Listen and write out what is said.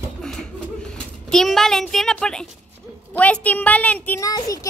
Team Valentina, pues Team Valentina, si